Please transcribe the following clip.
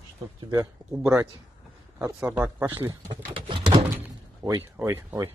Чтоб тебя убрать от собак. Пошли. Ой, ой, ой.